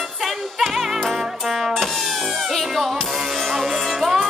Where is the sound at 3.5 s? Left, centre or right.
Centre.